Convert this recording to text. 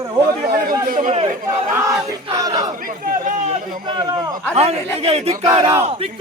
ಆನೆಗೆ ಧಿಕ್ಕಾರ.